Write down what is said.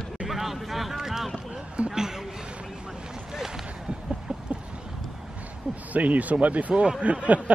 Seen you somewhere before.